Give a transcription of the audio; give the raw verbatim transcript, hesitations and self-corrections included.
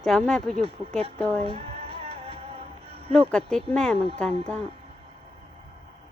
จะเอาแม่ไปอยู่ภูเก็ตโดย ลูกก็ติดแม่เหมือนกันเจ้า